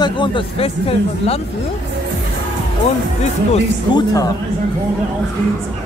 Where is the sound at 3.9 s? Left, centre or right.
Centre.